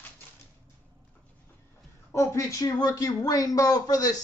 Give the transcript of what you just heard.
O-Pee-Chee rookie rainbow for the